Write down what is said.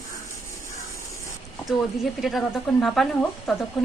তো ওদিকে পিঠাটা ততক্ষণ ভাপানো হোক, ততক্ষণ।